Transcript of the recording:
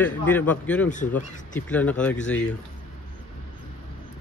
Bir bak, görüyor musunuz? Bak tipler ne kadar güzel yiyor.